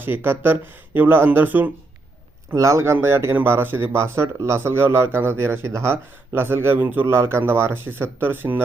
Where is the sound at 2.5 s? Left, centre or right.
Right.